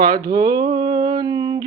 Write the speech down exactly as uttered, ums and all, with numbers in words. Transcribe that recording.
বাঁধন।